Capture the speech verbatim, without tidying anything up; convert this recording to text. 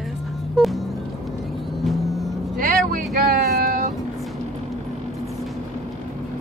There we go.